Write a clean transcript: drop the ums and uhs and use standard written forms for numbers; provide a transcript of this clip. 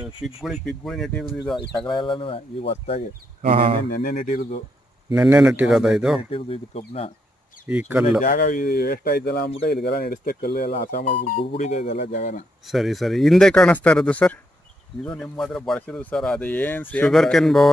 ಪಿಗ್ಗುಳಿ ನೆಟ್ಟಿರೋದು ಇದು. ಈ ತಗಲ ಎಲ್ಲಾನು ಈಗ ಹೊಸ್ದಾಗಿ ನೆನ್ನೆ ನೆಟ್ಟಿರೋದು. ನೆನ್ನೆ ನೆಟ್ಟಿರೋದ ಇದು? ನೆಟ್ಟಿರೋದು ಇದು ಕಬ್ಬನ. ಈ ಕಲ್ಲು ಜಾಗ ವೇಸ್ಟ್ ಆಯ್ತಲ್ಲ ಅಂದ್ಬಿಟ್ಟು ಇಲ್ಲಿಗೆಲ್ಲ ನಡೆಸ್ತೆ ಕಲ್ಲು ಎಲ್ಲ ಹಸ ಮಾಡ್ಬಿಟ್ಟು ಬಿಡ್ಬಿಡಿದೆ ಇದೆಲ್ಲ ಜಾಗನ. ಸರಿ ಸರಿ. ಹಿಂದೆ ಕಾಣಿಸ್ತಾ ಇರೋದು ಸರ್? ಇದು ನಿಮ್ಮ ಹತ್ರ ಬಳಸಿರೋದು ಸರ್. ಅದು ಏನ್ ಶುಗರ್ ಕೇನ್.